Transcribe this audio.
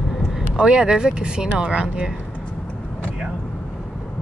Oh yeah, there's a casino around here. Yeah.